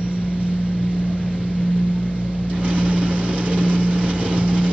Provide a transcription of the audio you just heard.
(no speech)